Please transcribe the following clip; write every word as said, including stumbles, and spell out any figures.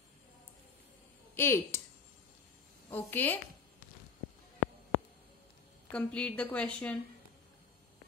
Eight. Okay. Complete the question.